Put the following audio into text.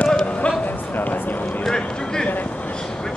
Inshallah ñëw.